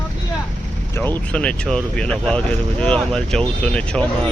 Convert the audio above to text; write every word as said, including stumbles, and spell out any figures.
ચૌદસો ને છ રૂપિયાનો ભાવ છે. તમે જોયો, અમારે ચૌદસો ને છમાં.